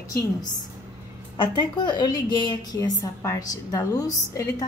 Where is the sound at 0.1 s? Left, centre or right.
Centre.